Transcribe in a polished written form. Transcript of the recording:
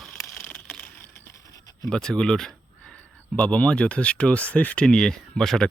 বাচ্চাগুলোর বাবা মা যথেষ্ট সেফটি নিয়ে বাসাটা।